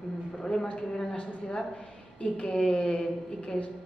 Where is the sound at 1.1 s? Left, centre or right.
Left.